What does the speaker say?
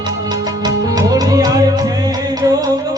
ખોડિયાર છે. જોગ.